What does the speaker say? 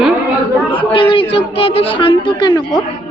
ঠাকুরের চোখটা এত শান্ত কেন গো?